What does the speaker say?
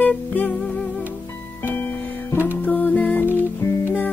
て大人に。